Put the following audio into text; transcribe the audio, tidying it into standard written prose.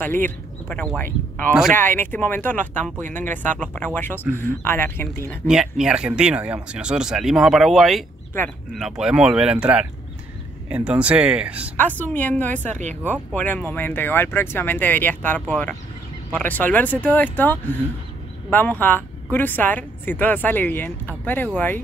Salir a Paraguay. Ahora, en este momento, no están pudiendo ingresar los paraguayos a la Argentina. Ni argentinos, digamos. Si nosotros salimos a Paraguay, no podemos volver a entrar. Entonces, asumiendo ese riesgo por el momento, igual próximamente debería estar por resolverse todo esto, vamos a cruzar, si todo sale bien, a Paraguay.